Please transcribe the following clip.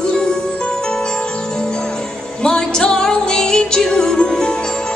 My darling, you.